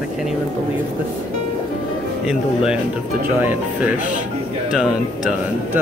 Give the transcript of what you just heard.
I can't even believe this. In the land of the giant fish. Dun dun dun.